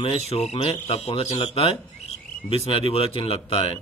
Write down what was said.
में, शोक में, तब कौन सा चिन्ह लगता है? विस्मयादिबोधक चिन्ह लगता है।